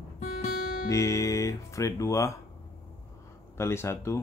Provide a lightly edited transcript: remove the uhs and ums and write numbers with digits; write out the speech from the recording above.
Di fret 2 tali 1.